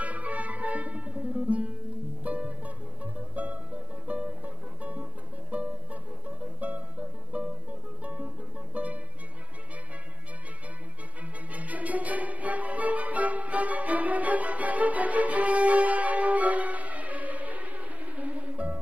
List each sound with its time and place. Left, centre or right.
0.0 s music: right
5.5 s music: right
11.5 s music: right